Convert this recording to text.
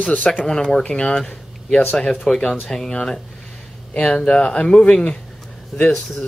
This is the second one I'm working on. Yes, I have toy guns hanging on it. And I'm moving this. This is